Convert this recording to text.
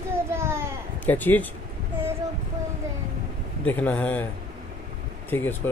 क्या चीज़ देखना है? ठीक है, इसको।